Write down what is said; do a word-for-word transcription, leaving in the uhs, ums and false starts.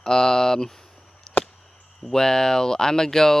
Um, well, I'm gonna go.